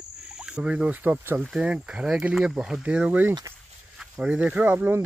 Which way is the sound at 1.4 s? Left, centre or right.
Centre.